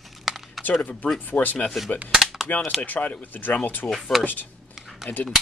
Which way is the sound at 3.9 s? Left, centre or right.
Centre.